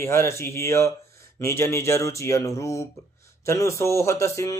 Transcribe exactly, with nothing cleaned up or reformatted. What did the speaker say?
હરષિ હિય નિજ નિજ રુચિ અનુરૂપ. જનુ સોહત.